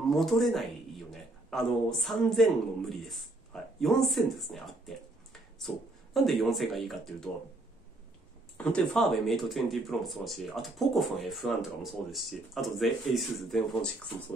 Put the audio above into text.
戻れないよね。3000も無理です。はい。4000ですね、あって。そう。なんで4000がいいかっていうと、本当にファーウェイ Mate 20 Pro もそうだし、あと Pocophone F1 とかもそうですし、あと ASUS Zenfone 6もそう。